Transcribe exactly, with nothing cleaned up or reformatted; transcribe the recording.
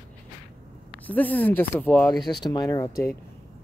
So this isn't just a vlog, it's just a minor update.